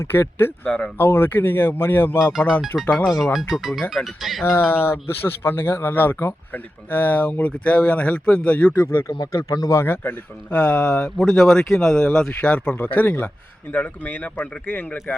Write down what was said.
கேட்டு தாராளமாக. அவங்களுக்கு நீங்கள் மணியை பணம் அனுப்பிச்சி விட்டாங்களா, அவங்க அனுப்பிச்சி விட்ருங்க. கண்டிப்பாங்க. பிஸ்னஸ் பண்ணுங்கள், நல்லாயிருக்கும். கண்டிப்பாங்க. உங்களுக்கு தேவையான ஹெல்ப்பு இந்த யூடியூப்பில் இருக்க மக்கள் பண்ணுவாங்க. கண்டிப்பாங்க. முடிஞ்ச வரைக்கும் நான் அதை எல்லாத்தையும் ஷேர் பண்ணுறேன், சரிங்களா? இந்த அளவுக்கு மெயினாக பண்ணுறதுக்கு எங்களுக்கு.